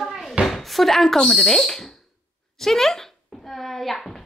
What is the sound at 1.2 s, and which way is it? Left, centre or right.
Speech, centre.